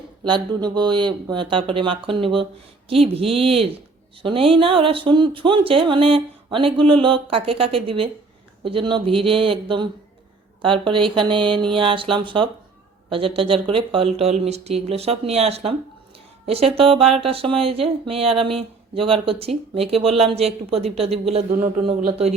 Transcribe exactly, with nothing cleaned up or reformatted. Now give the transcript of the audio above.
লাড্ডু নেবো, তারপরে মাখন নেবো। কি ভিড়, শোনেই না ওরা, শুন শুনছে মানে অনেকগুলো লোক কাকে কাকে দিবে, ওই জন্য ভিড়ে একদম। তারপরে এখানে নিয়ে আসলাম সব বাজার টাজার করে, ফল টল মিষ্টি এগুলো সব নিয়ে আসলাম। এসে তো বারোটার সময় যে মেয়ে আর আমি জোগাড় করছি। মেয়েকে বললাম যে একটু প্রদীপ টদীপগুলো ধুনো টুনোগুলো তৈরি।